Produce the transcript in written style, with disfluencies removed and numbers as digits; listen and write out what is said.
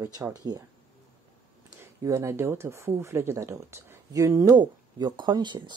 A child here. You're an adult, a full-fledged adult. You know your conscience.